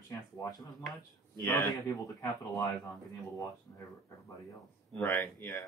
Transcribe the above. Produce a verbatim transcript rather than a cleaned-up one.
A chance to watch them as much. Yeah. I don't think I'd be able to capitalize on being able to watch them everybody else. Right, yeah.